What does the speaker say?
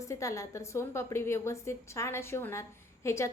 व्यवस्थित आला तर सोनपापडी व्यवस्थित छान अशी होणार. ह्याच्यात.